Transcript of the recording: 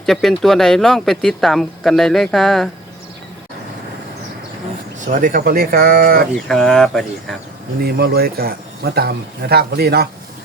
จะเป็นตัวใดล่องไปติดตามกันได้เลยค่ะ สวัสดีครับพอลลี่ครับ สวัสดีครับสวัสดีครับ วันนี้มารวยกะมาตามแนวทางพอลลี่เนาะ